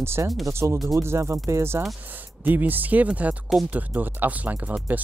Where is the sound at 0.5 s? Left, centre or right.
Right.